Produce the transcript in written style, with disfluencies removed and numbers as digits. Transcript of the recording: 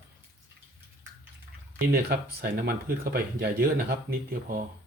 นี่เนี่ยครับใส่น้ำมันพืชเข้าไปอย่าเยอะนะครับ นิดเดียวพอ